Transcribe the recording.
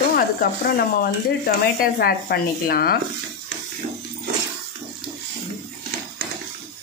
அதுக்கப்புறம் நம்ம வந்து டொமேட்டோஸ் ஆட் பண்ணிக்கலாம்.